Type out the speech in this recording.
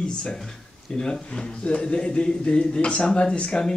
You know, somebody's coming.